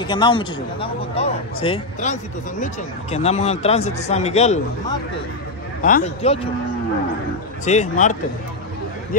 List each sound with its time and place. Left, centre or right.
0.0 s a man's voice: centre
5.8 s a man's voice: left
7.6 s speech: centre